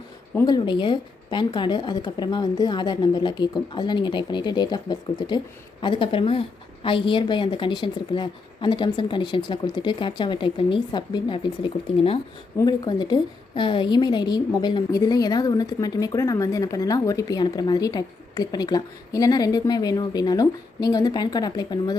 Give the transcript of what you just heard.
உங்களுடைய pan card, அதுக்கப்புறமா வந்து ஆதார் நம்பர்லாம் கேட்கும். அதெல்லாம் நீங்கள் டைப் பண்ணிவிட்டு date of birth கொடுத்துட்டு, அதுக்கப்புறமா ஐ here by அந்த கண்டிஷன்ஸ் இருக்குல்ல, அந்த டேர்ம்ஸ் அண்ட் கண்டிஷன்ஸ்லாம் கொடுத்துட்டு கேப்சாவை டைப் பண்ணி சப்மிட் அப்படின்னு சொல்லி கொடுத்தீங்கன்னா உங்களுக்கு வந்துட்டு email ID, mobile number இதில் ஏதாவது ஒன்றுத்துக்கு மட்டுமே கூட நம்ம வந்து என்ன பண்ணலாம், ஓடிபி அனுப்புகிற மாதிரி டைப் கிளிக் பண்ணிக்கலாம். இல்லைன்னா ரெண்டுக்குமே வேணும் அப்படின்னாலும் நீங்கள் வந்து pan card apply பண்ணும்போது.